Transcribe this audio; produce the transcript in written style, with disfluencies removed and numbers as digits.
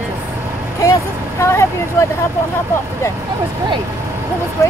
Kansas. How have you enjoyed the hop on, hop off today? That was great. What was great?